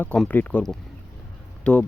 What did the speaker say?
Complete করব। তো।